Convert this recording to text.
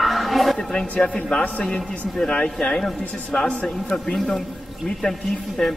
Dringt sehr viel Wasser hier in diesen Bereich ein und dieses Wasser in Verbindung mit den tiefen